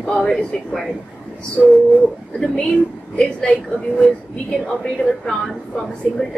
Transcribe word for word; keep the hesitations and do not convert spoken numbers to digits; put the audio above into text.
Power is required. So the main is like a view is we can operate our plant from a single.